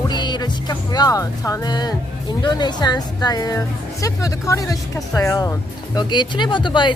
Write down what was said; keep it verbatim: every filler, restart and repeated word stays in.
오리를 시켰고요. 저는 Indonesian style seafood curry를 시켰어요. 여기 트립어드바이저.